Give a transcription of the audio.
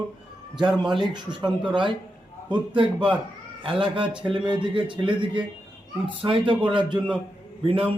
যার মালিক সুশান্ত রায় প্রত্যেকবার এলাকার ছেলে মেয়েদিকে, ছেলেদিকে উৎসাহিত করার জন্য বিনামূল্যে।